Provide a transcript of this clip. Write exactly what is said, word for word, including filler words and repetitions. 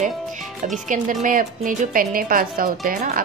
अब इसके अंदर मैं अपने जो पेन्ने पास्ता होते हैं ना, आप।